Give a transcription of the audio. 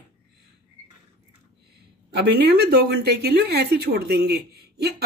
अब इन्हें हमें 2 घंटे के लिए ऐसे ही छोड़ देंगे। ये।